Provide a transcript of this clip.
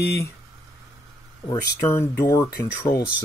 or stern door control